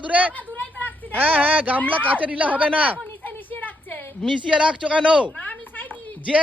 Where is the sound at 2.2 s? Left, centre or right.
Right.